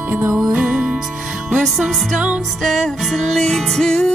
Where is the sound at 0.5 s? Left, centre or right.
Centre.